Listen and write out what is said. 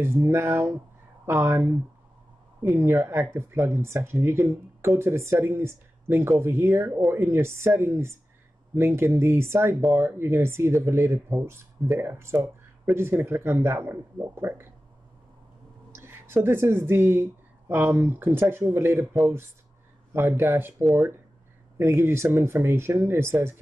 Is now on in your active plugin section. You can go to the settings link over here, or in your settings link in the sidebar, you're going to see the related post there. So we're just going to click on that one real quick. So this is the contextual related post dashboard, and it gives you some information. It says